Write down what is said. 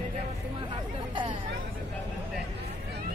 তোমার হাতটা।